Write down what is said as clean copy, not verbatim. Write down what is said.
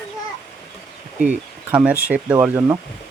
একটি খামের শেপ দেওয়ার জন্য।